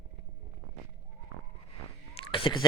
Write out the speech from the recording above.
Kısa kısa.